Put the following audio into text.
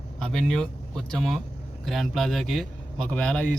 Avenue వచ్చాము grand ప్లాజాకి. ఒకవేళ ఈ